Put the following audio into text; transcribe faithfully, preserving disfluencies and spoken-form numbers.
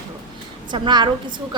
আচ্ছা, আমরা আরও কিছু।